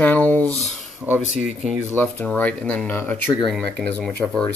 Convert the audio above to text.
Panels, obviously you can use left and right, and then a triggering mechanism, which I've already